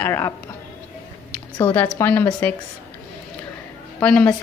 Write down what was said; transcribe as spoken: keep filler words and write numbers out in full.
Are up. So that's point number six. Point number